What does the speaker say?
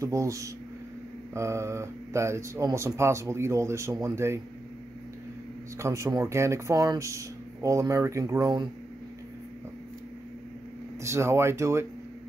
Vegetables that it's almost impossible to eat all this in one day. This comes from organic farms, all American grown. This is how I do it.